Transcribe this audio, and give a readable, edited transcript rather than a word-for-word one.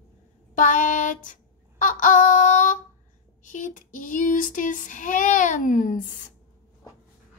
But, uh-oh, he'd used his hands.